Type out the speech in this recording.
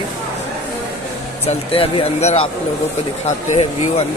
चलते हैं अभी अंदर, आप लोगों को दिखाते हैं व्यू अंदर।